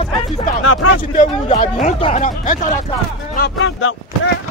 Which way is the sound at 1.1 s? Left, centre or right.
Left.